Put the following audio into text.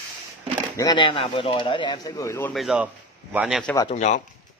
Những anh em nào vừa rồi đấy thì em sẽ gửi luôn bây giờ và anh em sẽ vào trong nhóm.